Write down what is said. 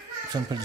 Example.